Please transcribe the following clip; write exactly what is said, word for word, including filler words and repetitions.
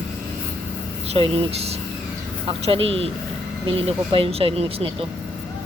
Soil mix. Actually, binili ko pa yung soil mix nito.